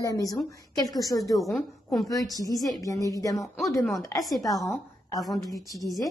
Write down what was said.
La maison quelque chose de rond qu'on peut utiliser. Bien évidemment, on demande à ses parents avant de l'utiliser.